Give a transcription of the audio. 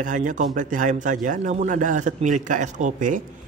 Hanya komplek THM saja, namun ada aset milik KSOP.